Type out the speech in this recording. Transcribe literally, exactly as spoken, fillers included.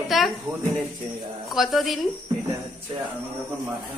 এটা বহুদিনের চেহারা। কতদিন? এটা হচ্ছে আমি যখন মাধ্যমিক।